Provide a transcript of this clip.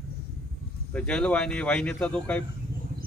तर जलवाहिनीचा जो काही